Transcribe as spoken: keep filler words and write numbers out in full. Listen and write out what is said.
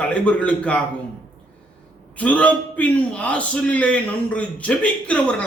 தலைவர்களுக்காகவும் திறப்பின் வாசலிலே நின்று ஜெபிக்கிறவர்கள்.